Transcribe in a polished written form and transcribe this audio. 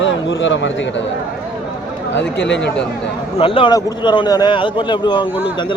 உங்கள் ஊருக்கார மறைச்சி கேட்டது, அதுக்கே இல்லைன்னு சொல்லிட்டு வந்துட்டேன். நல்ல விலை கொடுத்துட்டு வர வேண்டியதானே? அதுக்கு மட்டும் எப்படி வாங்க கொண்டு வந்து சந்தையில?